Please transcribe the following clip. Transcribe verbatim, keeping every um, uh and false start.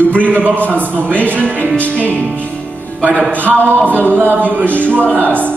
You bring about transformation and change. By the power of your love, you assure us.